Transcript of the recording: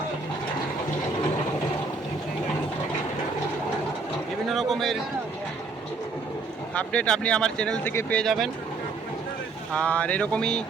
বিভিন্ন রকমের আপডেট আপনি আমার চ্যানেল থেকে পেয়ে যাবেন। আর এরকমই।